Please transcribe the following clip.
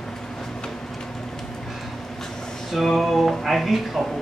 So I hate couple.